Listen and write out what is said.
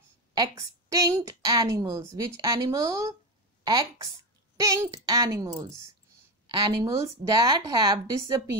Extinct animals. Which animal? Extinct animals. Animals that have disappeared.